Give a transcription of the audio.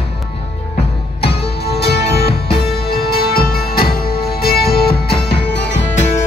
(no speech)